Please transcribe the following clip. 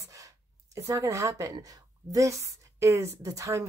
It's not going to happen. This is the time.